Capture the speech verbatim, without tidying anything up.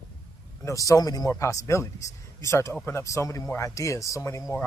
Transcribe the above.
you know, so many more possibilities. You start to open up so many more ideas, so many more.